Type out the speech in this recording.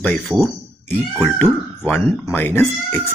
By 4 equal to 1 minus x.